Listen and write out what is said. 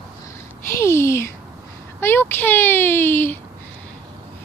Hey, are you okay?